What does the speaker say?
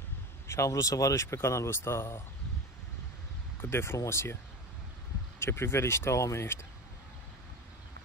Și am vrut să vă arăt și pe canalul ăsta cât de frumos e. Ce priveliște au oamenii ăștia.